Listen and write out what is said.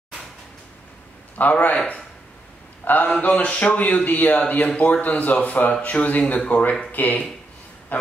Alright, I'm gonna show you the importance of choosing the correct K. And